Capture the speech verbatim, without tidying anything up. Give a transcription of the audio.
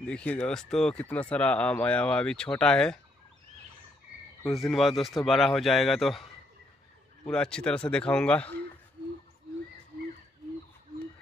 देखिए दोस्तों कितना सारा आम आया हुआ, अभी छोटा है, कुछ दिन बाद दोस्तों बड़ा हो जाएगा तो पूरा अच्छी तरह से दिखाऊंगा।